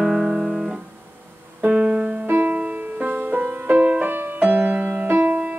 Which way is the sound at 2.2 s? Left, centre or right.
Right.